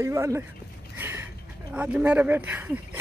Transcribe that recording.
वाले। आज मेरे बेटे।